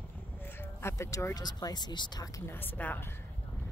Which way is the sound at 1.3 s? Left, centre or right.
Left.